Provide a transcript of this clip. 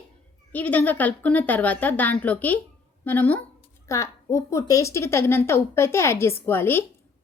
ఈ విధంగా కలుపుకున్న తర్వాత దాంట్లోకి మనము ఉప్పు, టేస్ట్కి తగినంత ఉప్పు అయితే యాడ్ చేసుకోవాలి.